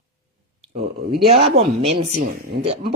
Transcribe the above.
Oh, videyo a pa bon menm timoun. M.